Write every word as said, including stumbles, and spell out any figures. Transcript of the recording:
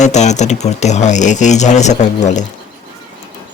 তাড়াতাড়ি পড়তে হয়, একে ইজহারে সাফাবি বলে।